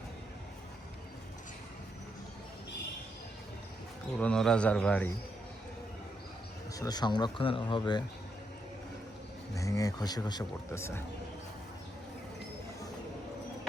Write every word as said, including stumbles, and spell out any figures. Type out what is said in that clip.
পুরনো রাজার বাড়ি আসলে সংরক্ষণের অভাবে ভেঙে খসে খসে পড়তেছে।